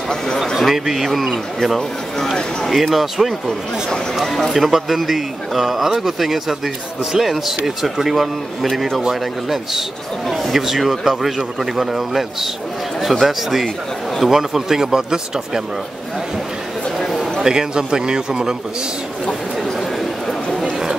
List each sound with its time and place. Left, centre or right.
0.6 s a man's voice: centre
4.6 s a man's voice: centre; by 15.6 s right
17.4 s a man's voice: right